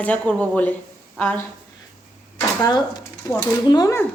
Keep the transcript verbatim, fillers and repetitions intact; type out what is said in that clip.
ভাজা করবো বলে। আর পাকা পটলগুলোও না।